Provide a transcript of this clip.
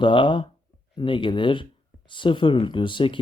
Da ne gelir? 0,8.